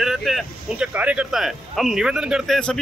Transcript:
रहते हैं, उनके कार्यकर्ता हैं। हम निवेदन करते हैं सभी।